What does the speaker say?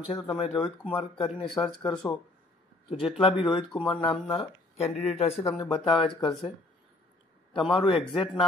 છે, તો તમે રોહિત કુમાર કરીને સર્ચ કરશો તો જેટલા બી રોહિત કુમાર નામના કેન્ડિડેટ હશે તમને બતાવ્યા જ કરશે. તમારું એક્ઝેક્ટ નામ.